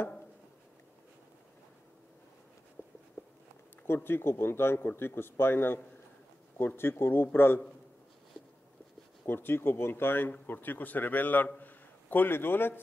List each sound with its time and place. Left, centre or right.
2.8 s a sound: left
3.8 s speech: left
9.2 s a man's voice: left